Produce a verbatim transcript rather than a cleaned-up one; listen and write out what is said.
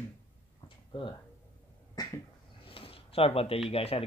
Ugh. Sorry about that, you guys. I had to